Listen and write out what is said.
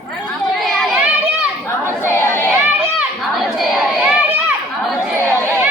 అమలు చేయాలి. అమలు చేయాలి. అమలు చేయాలి.